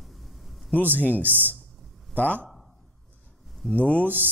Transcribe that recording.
Nos rins, tá? Nos